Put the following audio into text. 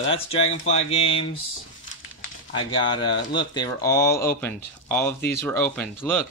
That's Dragonfly Games. I got, look, they were all opened. All of these were opened. Look,